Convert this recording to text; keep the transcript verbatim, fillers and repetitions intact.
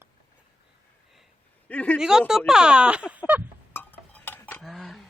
이것도 파.